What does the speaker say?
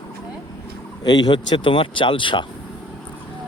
এই হচ্ছে তোমার চালসা।